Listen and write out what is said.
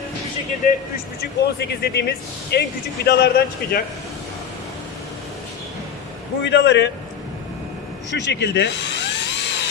Şu şekilde 3,5-18 dediğimiz en küçük vidalardan çıkacak. Bu vidaları şu şekilde.